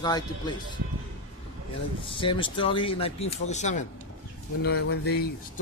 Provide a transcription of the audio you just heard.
Right place. You know, same story in 1947 when they.